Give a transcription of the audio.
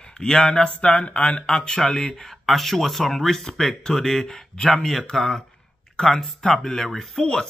You understand? And actually, I show some respect to the Jamaica Constabulary Force.